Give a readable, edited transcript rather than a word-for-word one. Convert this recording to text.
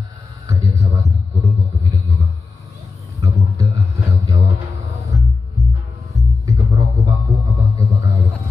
Kajian sabatang kudu Bangpung Hideung Abah. Lamun teu ah teu tanggung jawab. Digembrong ku Bangpung Abah ke bakal.